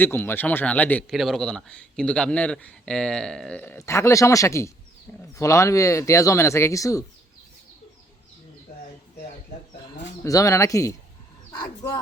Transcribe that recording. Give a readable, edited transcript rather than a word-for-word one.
দেখুম সমস্যা না, লাই দেখ, এটা বড় কথা না। কিন্তু আপনার থাকলে সমস্যা কি? ফলাফল টেয়া জমে না থাকে, কিছু জমে না নাকি?